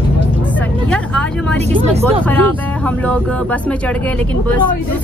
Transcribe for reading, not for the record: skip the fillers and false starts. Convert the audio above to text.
यार आज हमारी किस्मत बहुत ख़राब है, हम लोग बस में चढ़ गए लेकिन बस।